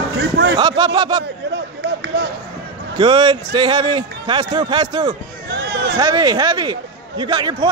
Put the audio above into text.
Keep breathing. Up, up, up, up. Get up, get up, get up. Good. Stay heavy. Pass through, pass through. Heavy, heavy. You got your point.